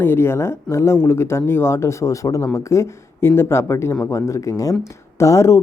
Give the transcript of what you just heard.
ஏரியாவில் நல்லா உங்களுக்கு தண்ணி வாட்டர் சோர்ஸோடு நமக்கு இந்த ப்ராப்பர்ட்டி நமக்கு வந்திருக்குங்க. தார்.